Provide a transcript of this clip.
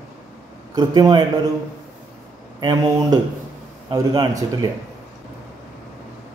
കൃത്യമായിട്ടൊരു എമൗണ്ട് അവർ കാണിച്ചിട്ടില്ല.